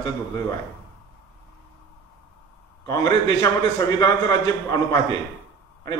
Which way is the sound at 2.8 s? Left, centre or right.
Centre.